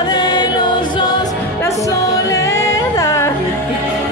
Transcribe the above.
De los dos, la soledad.